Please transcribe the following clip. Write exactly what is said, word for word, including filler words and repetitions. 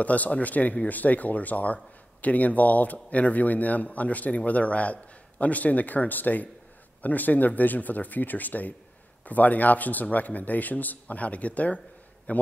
With us understanding who your stakeholders are, getting involved, interviewing them, understanding where they're at, understanding the current state, understanding their vision for their future state, providing options and recommendations on how to get there. And